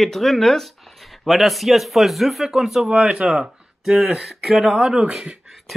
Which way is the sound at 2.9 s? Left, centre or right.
Centre.